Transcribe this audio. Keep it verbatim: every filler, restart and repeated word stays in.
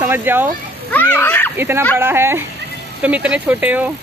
समझ जाओ ये इतना बड़ा है, तुम इतने छोटे हो।